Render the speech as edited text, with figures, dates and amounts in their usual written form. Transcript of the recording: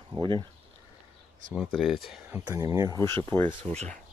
Будем смотреть. Вот они мне выше пояса уже.